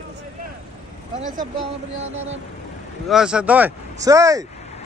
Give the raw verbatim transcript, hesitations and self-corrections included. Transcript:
Qarasa, bana bir yana. Ha, sen давай. Say.